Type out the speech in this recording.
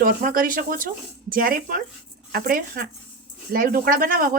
Store પણ કરી શકો છો. જ્યારે પણ આપણે લાઈવ ઢોકળા બનાવવા હોય.